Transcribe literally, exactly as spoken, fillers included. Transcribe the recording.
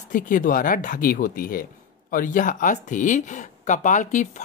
अस्थि के द्वारा ढकी होती है और यह अस्थि कपाल की।